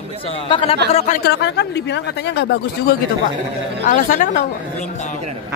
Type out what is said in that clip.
Pak, kenapa kerokan-kerokan kan dibilang katanya nggak bagus juga gitu, Pak? Alasannya kenapa? Belum tahu.